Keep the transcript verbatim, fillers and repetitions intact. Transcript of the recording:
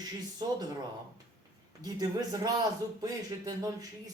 шістсот грам. Діти, ви зразу пишете нуль шість.